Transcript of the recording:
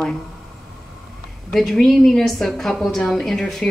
The dreaminess of coupledom interferes.